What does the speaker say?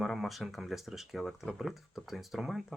Машинкам для стрижки електробритв, тобто інструментам.